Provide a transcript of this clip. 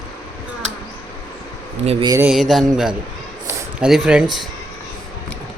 ఇంకా వేరే ఏ దానికి కాదు అది ఫ్రెండ్స్.